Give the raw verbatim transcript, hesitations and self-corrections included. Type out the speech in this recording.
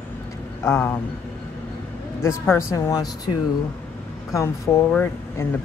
Um, this person wants to come forward in the